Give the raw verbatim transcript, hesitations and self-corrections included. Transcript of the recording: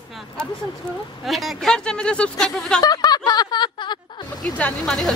अभी सर्च करो, हर जगह मेरे सब्सक्राइबर बताऊंगी की जानी मानी।